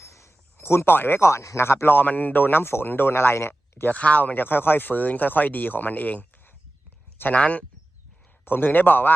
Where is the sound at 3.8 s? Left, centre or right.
Left.